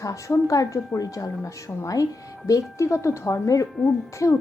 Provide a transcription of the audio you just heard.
শাসন কার্য পরিচালনার সময় ব্যক্তিগত ধর্মের ঊর্ধ্বে।